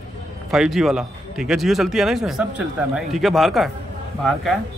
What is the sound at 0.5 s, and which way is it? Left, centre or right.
Speech, centre.